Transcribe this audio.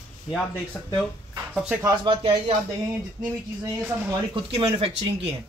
ये आप देख सकते हो। सबसे खास बात क्या है जी, आप देखेंगे जितनी भी चीज़ें हैं ये सब हमारी खुद की मैन्युफैक्चरिंग की हैं।